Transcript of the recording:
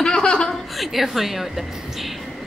Kepo ya udah.